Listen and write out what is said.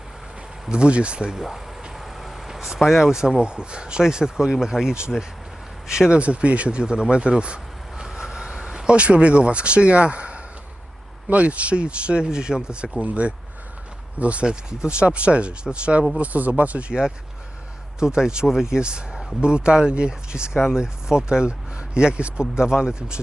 20. Wspaniały samochód, 600 koni mechanicznych, 750 Nm, ośmiobiegowa skrzynia, no i 3,3 sekundy do setki. To trzeba przeżyć, to trzeba po prostu zobaczyć, jak tutaj człowiek jest brutalnie wciskany w fotel, jak jest poddawany tym.